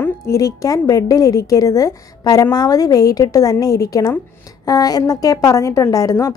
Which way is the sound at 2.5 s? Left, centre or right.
Left.